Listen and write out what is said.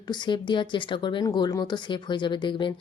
একটু শেপ দেওয়ার চেষ্টা করবেন, গোল মতো শেপ হয়ে যাবে দেখবেন।